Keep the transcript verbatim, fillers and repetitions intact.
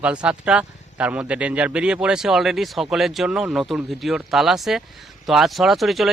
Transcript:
সকাল সাতটা, তার মধ্যে ডেঞ্জার বেরিয়ে পড়েছে অলরেডি সকলের জন্য নতুন ভিডিওর তালাশে। তো আজ সরাসরি চলে।